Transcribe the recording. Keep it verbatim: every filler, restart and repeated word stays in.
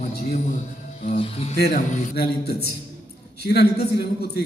Omagiem puterea unei realități. Și realitățile nu pot fi.